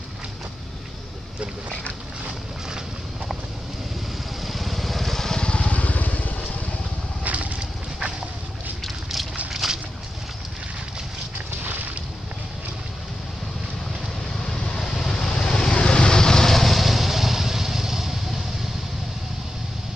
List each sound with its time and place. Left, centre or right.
4.4 s vehicle: centre
5.5 s vehicle: left
7.2 s vehicle: right
8.8 s a sound: centre
9.6 s boat: centre
11.6 s boat: right
14.4 s vehicle: centre